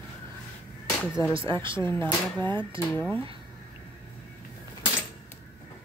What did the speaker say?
Because that is actually not a bad deal.